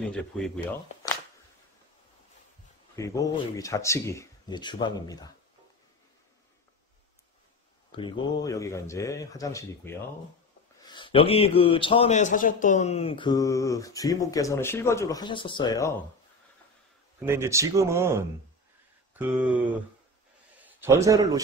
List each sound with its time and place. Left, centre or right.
0.0 s a sound: centre
3.0 s a man's voice: centre
7.9 s a man's voice: centre
17.2 s speech: centre
19.1 s a sound: centre
20.6 s a man's voice: centre